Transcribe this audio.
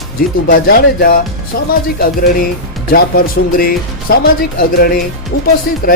જીતુભા જાડેજા, સામાજિક અગ્રણી, જાફર સુંગરી, સામાજિક અગ્રણી ઉપસ્થિત.